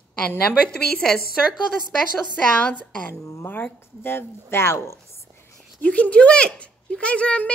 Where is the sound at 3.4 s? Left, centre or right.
Left.